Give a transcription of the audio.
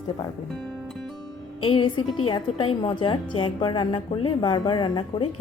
পারবেন। এই রেসিপিটি এতটাই মজার যে একবার রান্না করলে বারবার রান্না করে।